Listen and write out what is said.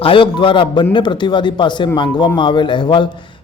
આયોગ દ્વારા બંને પ્રતિવાદી પાસે માંગવામાં આવેલ અહેવાલ.